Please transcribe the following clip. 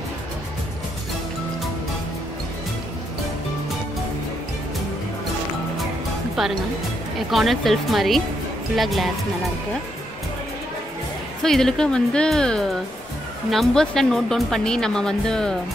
பாருங்கள், corner self மாதிரி ஃபுல்லாக கிளாஸ் நல்லாயிருக்கு. ஸோ இதுக்கு வந்து நம்பர்ஸ்லாம் நோட் டவுன் பண்ணி நம்ம வந்து.